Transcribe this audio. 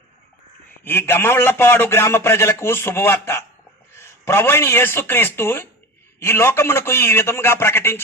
ఈ గమళ్లపాడు గ్రామ ప్రజలకు శుభవార్త. ప్రభువైన యేసుక్రీస్తు ఈ లోకమునకు ఈ విధముగా ప్రకటించి.